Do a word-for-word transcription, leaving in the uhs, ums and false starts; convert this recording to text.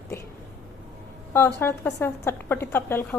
ते पावसाळ्यात कसं चटपटीत आपल्याला खाऊ.